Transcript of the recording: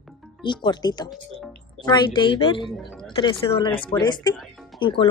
Y cortito. Fry David, $13 por este. En color.